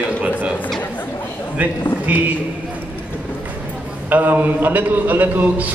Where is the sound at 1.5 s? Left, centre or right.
Right.